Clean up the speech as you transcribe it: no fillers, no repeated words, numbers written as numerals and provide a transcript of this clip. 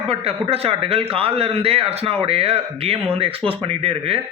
பட்ட குற்றச்சாட்டுகள் காலில் இருந்தே அர்ச்சனாவுடைய கேம் வந்து எக்ஸ்போஸ் பண்ணிகிட்டே இருக்கு.